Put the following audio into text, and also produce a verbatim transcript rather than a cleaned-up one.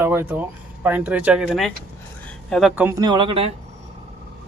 ಆಗೋಯ್ತು, point reach ಆಗಿದ್ದೀನಿ. ಯಾವುದೋ ಕಂಪ್ನಿ ಒಳಗಡೆ.